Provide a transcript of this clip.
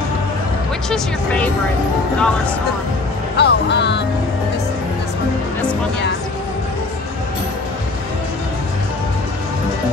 Which is your favorite dollar store? Oh, this one. This one? Yeah.